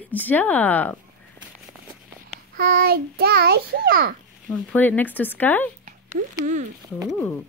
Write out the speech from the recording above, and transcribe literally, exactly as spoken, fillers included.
Good job. Hi, here. Want to put it next to Sky? Mm-hmm. Ooh.